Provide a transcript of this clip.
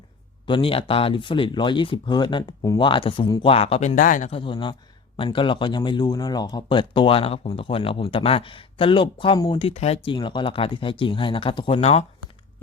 ตัวนี้อัตรา refresh 120 เฮิร์ตซ์นะผมว่าอาจจะสูงกว่าก็เป็นได้นะครับทุกคนเนาะมันก็เราก็ยังไม่รู้เนาะรอเขาเปิดตัวนะครับผมทุกคนแล้วผมจะมาสรุปข้อมูลที่แท้จริงแล้วก็ราคาที่แท้จริงให้นะครับทุกคนเนาะ